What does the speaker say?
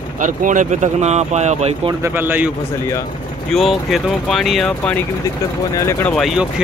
और कोने पे तक ना आ पाया भाई, कोने पे पहला ही फंस लिया। यो खेत में पानी है, पानी की भी दिक्कत कोनी है, लेकिन भाई यो।